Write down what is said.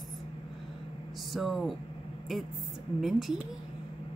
So it's minty.